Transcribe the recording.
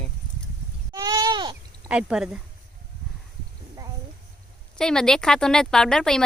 આજ ભર દે. એમાં દેખાતો નથી પાવડર, પણ એમાં.